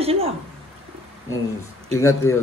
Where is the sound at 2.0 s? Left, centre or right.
Centre.